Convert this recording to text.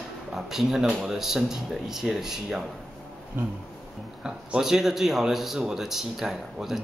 平衡了我的身体的一切的需要了。好，我觉得最好的就是我的膝盖了，我的。